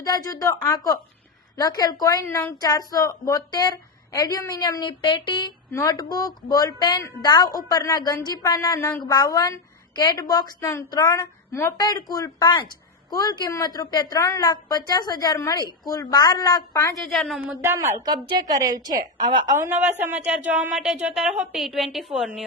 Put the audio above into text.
જુદા જુદો આંકો લખેલ કોઈન નંગ 472, એલ્યુમિનિયમની પેટી, notebook, ball pen, દાવ ઉપરના ગંજીપાના નંગ 52, કેટ બોક્સ નંગ 3, મોપેડ કુલ 5, કુલ કિંમત રૂપિયા 3,50,000 મળી કુલ 12,05,000નો મુદ્દામાલ કબજે કરેલ છે. આવા અવનવા સમાચાર જોવા માટે જોતા રહો P24 news.